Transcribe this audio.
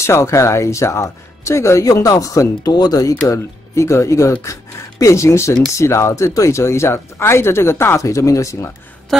撬开来一下啊，这个用到很多的一个变形神器了啊，这对折一下，挨着这个大腿这边就行了。再